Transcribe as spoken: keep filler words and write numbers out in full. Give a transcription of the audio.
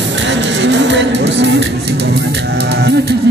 Horsiisin si komataa.